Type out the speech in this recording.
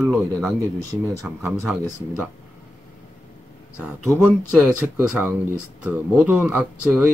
이래 남겨주시면 참 감사하겠습니다. 자, 두 번째 체크사항 리스트, 모든 악재의